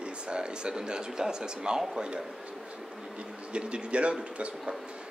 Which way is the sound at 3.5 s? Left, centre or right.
Right.